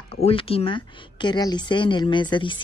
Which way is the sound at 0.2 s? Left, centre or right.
Left.